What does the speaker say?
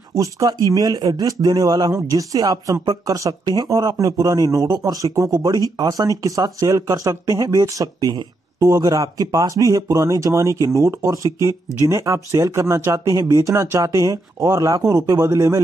उसका email address देने वाला हूं, जिससे आप संपर्क कर सकते हैं और अपने पुराने नोटों और सिक्कों को बड़ी ही आसानी के साथ सेल कर सकते हैं, बेच सकते हैं। तो अगर आपके पास भी है पुराने जमाने के नोट और सिक्के जिन्हें आप सेल करना चाहते हैं, बेचना चाहते हैं और लाखों रुपए बदले में।